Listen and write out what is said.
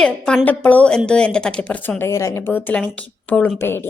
പണ്ടെപ്പോഴോ എന്തോ എന്റെ തട്ടിപ്പറിച്ചുകൊണ്ട് ഒരു അനുഭവത്തിലാണ് എനിക്ക് ഇപ്പോഴും പേടി.